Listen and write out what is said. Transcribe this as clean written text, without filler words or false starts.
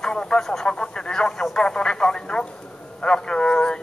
Où on passe, on se rend compte qu'il y a des gens qui n'ont pas entendu parler de nous, alors qu'il